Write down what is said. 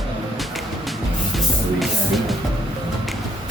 (no speech)